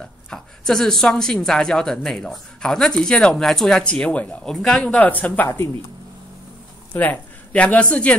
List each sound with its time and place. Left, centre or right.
0.3 s speech: centre
4.6 s speech: centre
4.9 s speech: centre
6.9 s speech: left